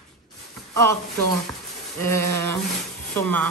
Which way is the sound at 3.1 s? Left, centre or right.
Right.